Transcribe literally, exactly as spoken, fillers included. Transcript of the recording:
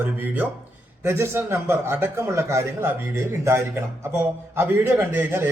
ഒരു video, register number അടക്കമുള്ള കാര്യങ്ങൾ ആ വീഡിയോയിൽ ഉണ്ടായിരിക്കണം. അപ്പോൾ ആ വീഡിയോ കണ്ടു കഴിഞ്ഞാൽ.